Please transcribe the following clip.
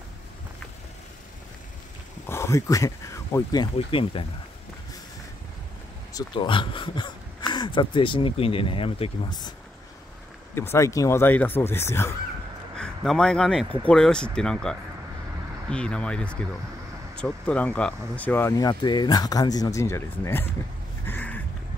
保育園、保育園、保育園みたいな。ちょっと撮影しにくいんでね、やめておきます。でも最近話題だそうですよ。名前がね、心よしってなんかいい名前ですけど、ちょっとなんか私は苦手な感じの神社ですね。